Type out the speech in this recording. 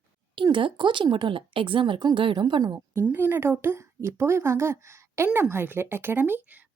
இங்கே கோச்சிங் மட்டும் இல்லை, எக்ஸாம் வரைக்கும் கைடும் பண்ணுவோம். இன்னும் என்ன டவுட்டு? இப்போவே வாங்க, என்எம் ஹைஃப்ளை அகாடமி.